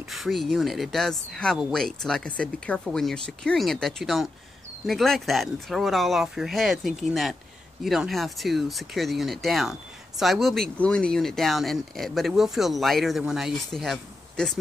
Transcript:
Free unit. It does have a weight. So like I said, be careful when you're securing it that you don't neglect that and throw it all off your head thinking that you don't have to secure the unit down. So I will be gluing the unit down, but it will feel lighter than when I used to have this.